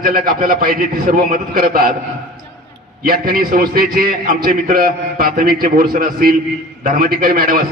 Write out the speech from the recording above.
संचालक आपल्याला पाहिजे ती सर्व मदत करतात. या ठिकाणी संस्थेचे आमचे मित्र प्राथमिकचे बोरसर असतील, धर्माधिकारी मॅडम असतील.